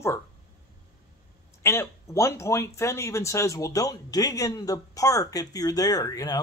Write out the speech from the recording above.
And at one point, Finn even says, well, don't dig in the park if you're there.